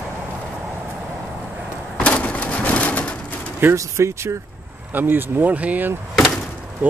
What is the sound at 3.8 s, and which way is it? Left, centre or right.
Speech, right.